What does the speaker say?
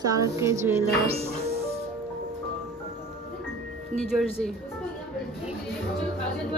RK Jewellers, New Jersey.